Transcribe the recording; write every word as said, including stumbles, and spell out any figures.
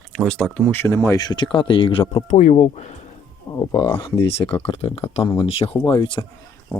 Ось так, тому що немає що чекати, я їх вже пропоював. Опа, дивіться, яка картинка. Там вони ще ховаються.